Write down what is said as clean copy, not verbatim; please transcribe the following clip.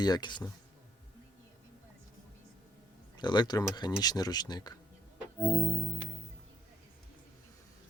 Якісно. Електромеханічний ручник.